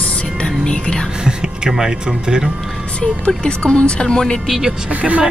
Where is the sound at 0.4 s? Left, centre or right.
Left.